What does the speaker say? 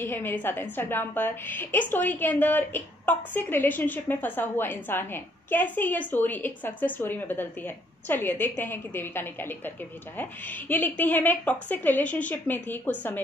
है मेरे साथ इंस्टाग्राम पर। इस स्टोरी के अंदर एक टॉक्सिक रिलेशनशिप में फंसा हुआ इंसान है, कैसे ये स्टोरी एक सक्सेस स्टोरी में बदलती है, चलिए देखते हैं कि देविका ने क्या लिख करके भेजा है। ये लिखती हैं, मैं एक टॉक्सिक रिलेशनशिप में थी कुछ समय।